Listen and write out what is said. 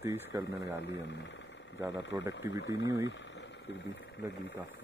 30 कलमें लगा ली हमने, ज़्यादा प्रोडक्टिविटी नहीं हुई फिर भी लगी काफ़ी।